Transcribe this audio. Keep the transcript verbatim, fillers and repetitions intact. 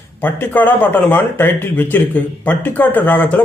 பட்டிக்காடா பட்டணமான்னு title வச்சிருக்கு. பட்டிக்காட்டு ராகத்துல.